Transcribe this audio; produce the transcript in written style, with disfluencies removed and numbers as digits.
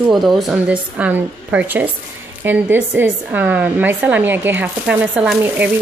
Two of those on this purchase. And this is my salami. I get half a pound of salami every